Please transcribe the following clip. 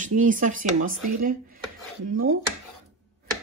Не совсем остыли, но.